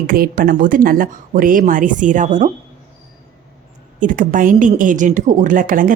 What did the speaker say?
Great பண்ணும்போது நல்லா ஒரே மாதிரி சீராக வரும். இதுக்கு பைண்டிங் ஏஜென்ட்டுக்கு உருளைக்கிழங்கு.